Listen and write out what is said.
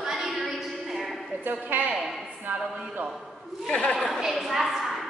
Funny to reach in there. It's okay. It's not illegal. Okay, last time.